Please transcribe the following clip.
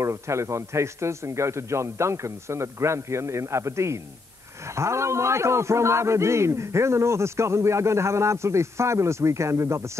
Of Telethon Tasters and go to John Duncanson at Grampian in Aberdeen. Hello, Michael from Aberdeen. Here in the north of Scotland, we are going to have an absolutely fabulous weekend. We've got the